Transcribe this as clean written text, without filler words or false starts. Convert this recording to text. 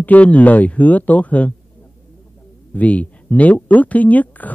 Trên lời hứa tốt hơn. Vì nếu ước thứ nhất.